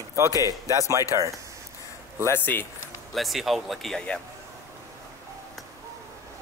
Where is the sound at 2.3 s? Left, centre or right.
Left.